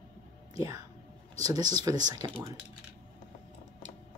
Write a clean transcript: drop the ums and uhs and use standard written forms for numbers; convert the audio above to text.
Yeah. So this is for the second one.